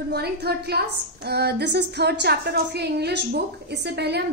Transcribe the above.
Good morning third class. This is third chapter of your English book. इससे पहले हम